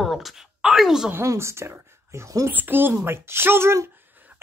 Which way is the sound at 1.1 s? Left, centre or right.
Right.